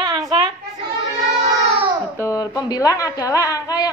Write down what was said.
Angka 10. Betul. Pembilang adalah angka yang